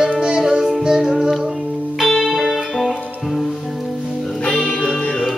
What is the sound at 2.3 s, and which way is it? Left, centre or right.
Music, centre.